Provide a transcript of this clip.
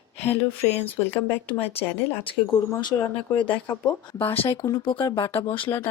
Hello friends, welcome back to my channel. আজকে গরু মাংস রান্না করে দেখাবো। বাসায় কোনো প্রকার বাটা মশলা না।